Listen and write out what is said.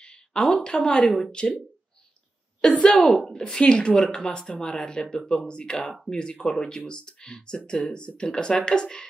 አሁን ተማሪዎችን እዛው field work ማስተማር አለብህ። በሙዚቃ musicology ውስጥ ስትንቀሳቀስ።